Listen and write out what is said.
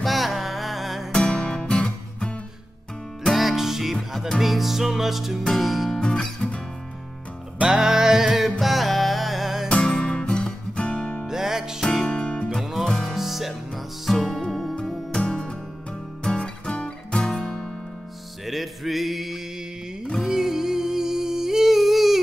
Bye. Black sheep, how that means so much to me. Bye bye. Black sheep, going off to set my soul. Set it free.